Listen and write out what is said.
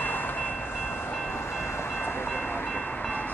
(no speech)